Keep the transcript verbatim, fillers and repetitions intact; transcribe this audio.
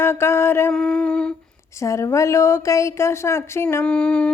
ఆకారం సర్వలోకైకసాక్షిణం.